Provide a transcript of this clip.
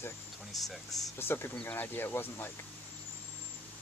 26. Just so people can get an idea, it wasn't like.